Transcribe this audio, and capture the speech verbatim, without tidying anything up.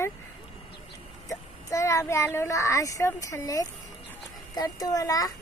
तर आम्ही आलो ना आश्रम शाळेत. तर तुम्हाला.